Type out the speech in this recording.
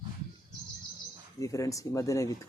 ఇది ఫ్రెండ్స్ ఈ మధ్యనే.